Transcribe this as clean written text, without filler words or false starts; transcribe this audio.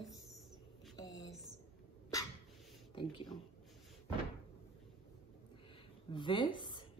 This is P. Thank you. This